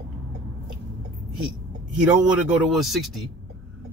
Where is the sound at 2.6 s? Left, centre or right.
Centre.